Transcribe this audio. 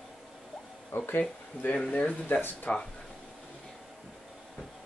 Okay, then there's the desktop.